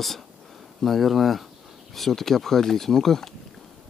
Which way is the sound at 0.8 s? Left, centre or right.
Centre.